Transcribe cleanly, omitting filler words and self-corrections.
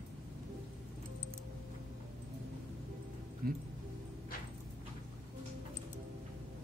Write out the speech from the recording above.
ん？